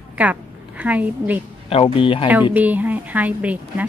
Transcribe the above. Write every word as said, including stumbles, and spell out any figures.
กับไฮบริด แอล บี Hybrid แอล บี Hybrid นะ